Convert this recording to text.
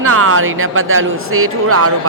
နာတွေနဲ့ပတ်သက်လို့ဆေးထိုးတာတို့။